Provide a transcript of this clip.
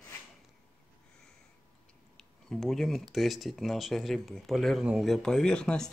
Будем тестить наши грибы. Полирнул я поверхность.